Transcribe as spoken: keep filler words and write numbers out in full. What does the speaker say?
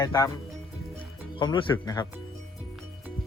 ตาม ความรู้สึกนะครับ